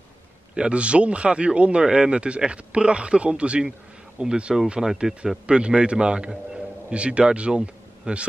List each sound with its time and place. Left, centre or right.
0.6 s a man's voice: right